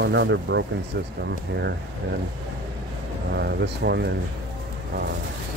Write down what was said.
Another broken system here, and this one in